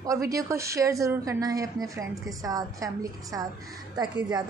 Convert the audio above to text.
और वीडियो को शेयर ज़रूर करना है अपने फ्रेंड्स के साथ, फैमिली के साथ, ताकि ज़्यादा।